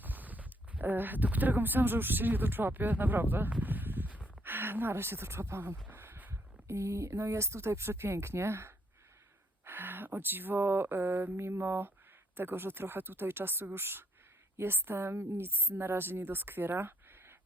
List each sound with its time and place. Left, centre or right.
0.0 s speech: right
3.6 s a sound: right
4.4 s speech: right
5.9 s a sound: right
6.7 s speech: right
9.6 s a woman's voice: right